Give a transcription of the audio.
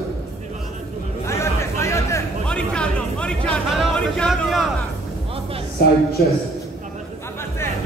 Side chest.